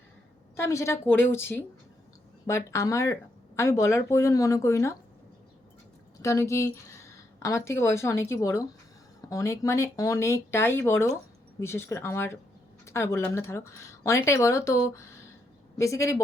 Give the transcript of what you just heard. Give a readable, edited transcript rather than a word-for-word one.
তা আমি সেটা করেওছি, বাট আমি বলার প্রয়োজন মনে করি না, কেন কি আমার থেকে বয়সে অনেকই বড়, অনেক মানে অনেকটাই বড়, বিশেষ করে আমার, আর বললাম না ছাড়ো, অনেকটাই বড়। তো বেসিক্যালি।